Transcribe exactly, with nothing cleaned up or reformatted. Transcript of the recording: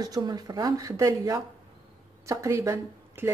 خرجته من الفران، خدا ليا تقريبا.